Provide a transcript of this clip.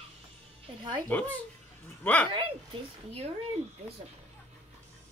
Wait, how are you Whoops. What? You're invisible.